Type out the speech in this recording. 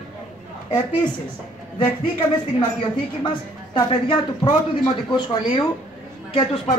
Επίσης, δεχθήκαμε στην ηματιοθήκη μας τα παιδιά του πρώτου δημοτικού σχολείου και τους